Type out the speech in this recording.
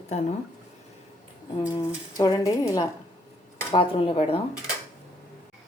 చెప్తాను. చూడండి, ఇలా బాత్రూంలో పెడదాం.